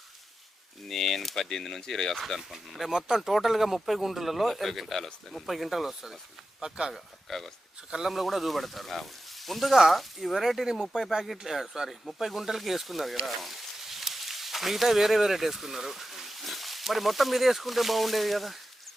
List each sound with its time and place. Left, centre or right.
0.9 s speech: centre
6.9 s speech: centre
7.9 s speech: centre
8.1 s speech: centre